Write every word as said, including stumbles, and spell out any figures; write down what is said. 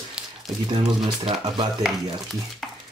Aquí tenemos nuestra batería. Aquí.